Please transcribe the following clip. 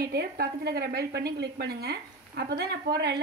பக்கத்தில் இருக்கிற பெல் பண்ணி கிளிக் பண்ணுங்கள். அப்போ தான் நான் போடுற எல்லா